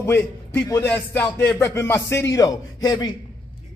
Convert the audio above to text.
With people that's out there repping my city though. Heavy.